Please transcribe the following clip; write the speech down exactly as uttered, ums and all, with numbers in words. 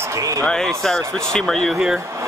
All right, hey Cyrus, which team are you here?